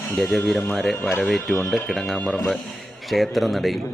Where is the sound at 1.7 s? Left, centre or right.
Centre.